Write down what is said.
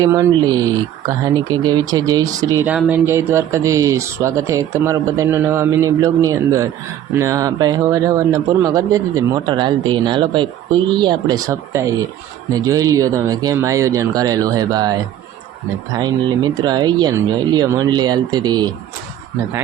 મંડલી કહાની કંઈક એવી છે. જય શ્રી રામ એન્ડ જય દ્વારકાધીશ. સ્વાગત છે એક તમારું બધાનું નવા મિની બ્લોગની અંદર. અને આ ભાઈ સવાર સવારના પૂરમાં કરી દીધી હતી મોટર હાલતી. ને હાલો ભાઈ, પૂગીએ આપણે સપ્તાહે. ને જોઈ લ્યો તમે કેમ આયોજન કરેલું છે ભાઈ. ને ફાઇનલી મિત્રો આવી ગયા ને જોઈ લ્યો, મંડલી હાલતી હતી ને.